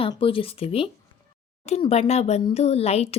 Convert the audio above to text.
ಪೂಜಿಸ್ತೀವಿ. ಇವತ್ತಿನ ಬಣ್ಣ ಬಂದು ಲೈಟ್.